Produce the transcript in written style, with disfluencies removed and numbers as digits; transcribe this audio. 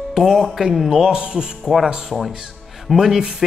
Toca em nossos corações. Manifesta.